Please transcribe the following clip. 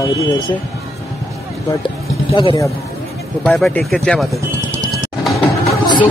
मेरे से, बट क्या करें अब। तो bye bye, take care, जय माता दी।